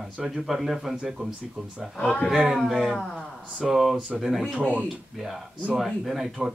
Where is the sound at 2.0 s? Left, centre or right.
Left.